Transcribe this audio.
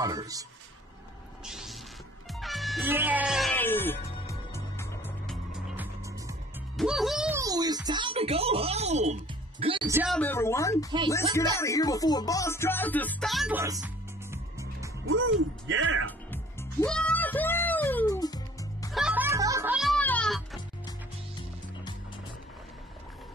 Yay! Woohoo! It's time to go home! Good job, everyone! Hey, let's get out of here before Boss tries to stop us! Woo! Yeah! Woohoo!